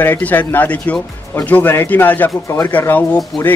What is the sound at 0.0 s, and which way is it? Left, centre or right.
Speech, left.